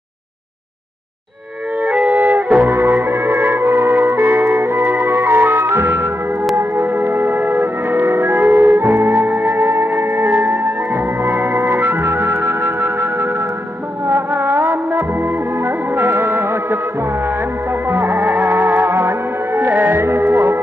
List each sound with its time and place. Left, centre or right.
1.8 s music: right
17.8 s music: right